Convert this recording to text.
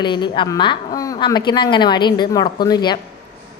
അമ്മയ്ക്കിന്ന് അംഗനവാടി ഉണ്ട്, മുടക്കൊന്നുമില്ല.